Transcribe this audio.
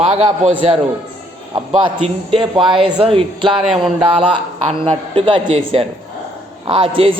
బాగా పోశారు. అబ్బా, తింటే పాయసం ఇట్లానే ఉండాలా అన్నట్టుగా చేశారు. ఆ చేసి.